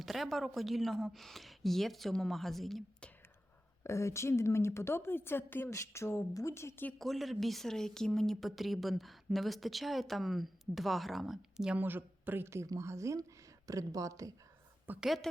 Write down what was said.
Треба рукодільного, є в цьому магазині. Чим він мені подобається? Тим, що будь-який колір бісера, який мені потрібен, не вистачає там 2 грами. Я можу прийти в магазин, придбати пакетик.